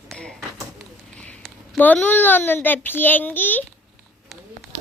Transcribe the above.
뭐 눌렀는데 비행기?